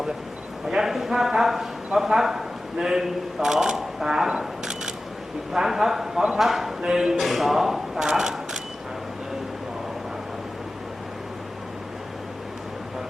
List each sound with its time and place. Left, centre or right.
0.7 s a man's voice: centre
6.8 s a man's voice: centre
7.2 s a man's voice: centre